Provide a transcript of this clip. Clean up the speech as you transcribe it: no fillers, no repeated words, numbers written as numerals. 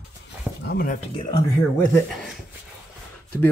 I'm gonna have to get under here with it to be